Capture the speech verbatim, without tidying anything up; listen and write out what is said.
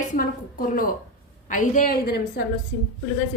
మన కుక్కర్లో ఐదే ఐదు నిమిషాల్లో సింపుల్గా.